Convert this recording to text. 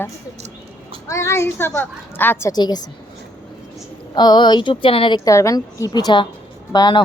আচ্ছা ঠিক আছে। ও ইউটিউব চ্যানেলে দেখতে পারবেন কি পিঠা বানানো।